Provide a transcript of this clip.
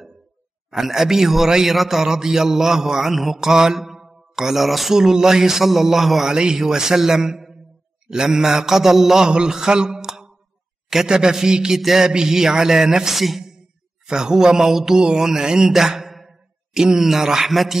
عن أبي هريرة رضي الله عنه قال: قال رسول الله صلى الله عليه وسلم: لما قضى الله الخلق كتب في كتابه على نفسه، فهو موضوع عنده: إن رحمتي.